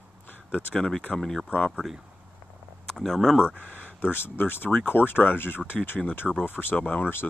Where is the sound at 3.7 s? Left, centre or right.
Left.